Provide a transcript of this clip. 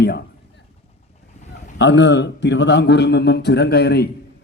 അങ്ങ് തിരുവിതാംകൂറിൽ നിന്നും ചുരം കയറി.